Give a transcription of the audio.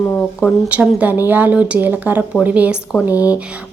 కొంచెం ధనియాలు జీలకర్ర పొడి వేసుకొని.